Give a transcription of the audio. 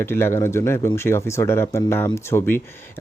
লাগানোর জন্য এবং সেই অফিস অর্ডারে আপনার নাম, ছবি।